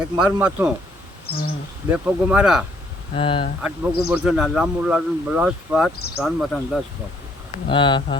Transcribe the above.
એક મારું માથું, બે પગો મારા, આઠ પગો બળદના, લાંબુ લાંબુ 10 પાત, ત્રણ માથા 10 પગ. હા હા.